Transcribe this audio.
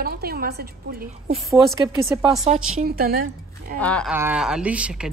Eu não tenho massa de polir. O fosco é porque você passou a tinta, né? É. A lixa, quer